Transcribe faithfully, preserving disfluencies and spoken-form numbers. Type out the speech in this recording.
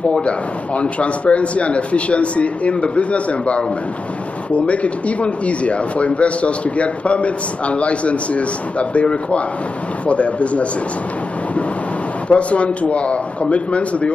Order on transparency and efficiency in the business environment will make it even easier for investors to get permits and licenses that they require for their businesses. Pursuant to our commitments to the